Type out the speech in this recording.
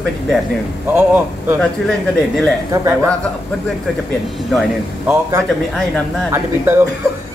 เป็นอีกแบบหนึ่ง อ๋อเออ ก็ชื่อเล่นก็เด่นนี่แหละ ครับ แต่ว่าก็เพื่อนๆก็จะเปลี่ยนอีกหน่อยหนึ่ง อ๋อครับ ก็จะมีไอ้นำหน้า อาจจะมีเติม